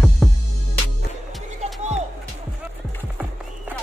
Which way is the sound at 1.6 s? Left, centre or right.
Right.